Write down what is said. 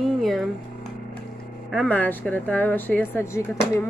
A máscara, tá? Eu achei essa dica também.